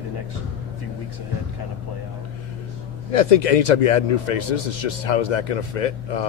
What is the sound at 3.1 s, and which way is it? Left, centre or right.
Speech, left.